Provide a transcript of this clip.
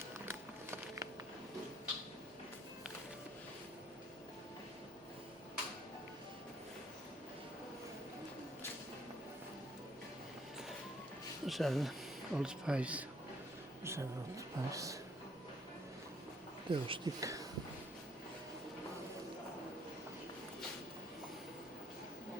Shell, Old Spice, Shell Old Spice. Deo stick.